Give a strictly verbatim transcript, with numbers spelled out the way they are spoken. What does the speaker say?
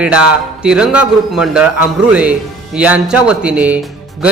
क्रीडा तिरंगा ग्रुप मंडळ आंब्रुळे यांच्या वतीने.